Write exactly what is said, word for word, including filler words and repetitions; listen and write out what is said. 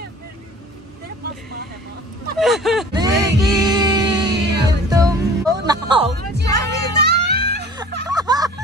तुम।